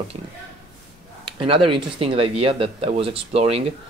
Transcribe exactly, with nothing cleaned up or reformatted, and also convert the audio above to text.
Another interesting idea that I was exploring.